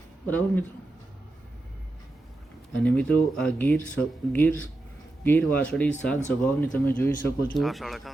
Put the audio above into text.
બરાબર મિત્રો? અને મિત્રો, આ ગીર વાસળી શાંત સ્વભાવની તમે જોઈ શકો છો.